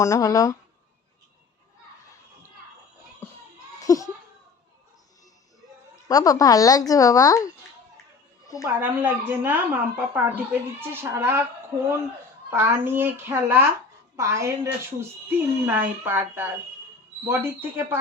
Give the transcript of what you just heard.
মনে হলো। বাবা ভাল লাগছে বাবা, খুব আরাম লাগছে না? মাম্পা পা টিপে দিচ্ছে, সারাক্ষণ পা নিয়ে খেলা, পায়ের সুস্থির নাই পাটার, বডির থেকে পা।